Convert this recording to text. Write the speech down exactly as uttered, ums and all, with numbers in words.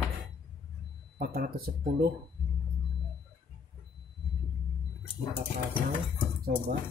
empat ratus sepuluh. Kita pasang, coba.